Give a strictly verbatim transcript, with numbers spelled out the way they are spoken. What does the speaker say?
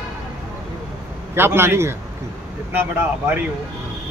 क्या प्लानिंग है? इतना बड़ा आभारी हूँ।